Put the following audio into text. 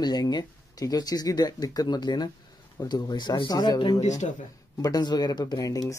मिल जाएंगे, ठीक है, उस चीज़ की दिक्कत मत लेना। और देखो भाई सारी चीज़ें अवेलेबल है, स्टफ है, बटन्स वगैरह पे ब्रांडिंग।